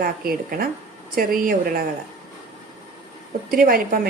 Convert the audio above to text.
എടുക്കണം. ചെറിയ ഉരുളകൾ, ഒത്തിരി വലിപ്പം.